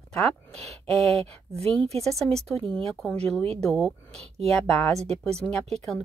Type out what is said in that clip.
Tá? Fiz essa misturinha com o diluidor e a base, depois vim aplicando.